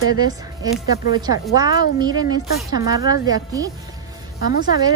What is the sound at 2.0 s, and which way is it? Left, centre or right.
Speech, centre.